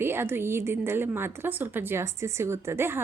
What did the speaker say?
ಅದು ಈ ದಿನದಲ್ಲಿ ಮಾತ್ರ ಸ್ವಲ್ಪ ಜಾಸ್ತಿ ಸಿಗುತ್ತದೆ.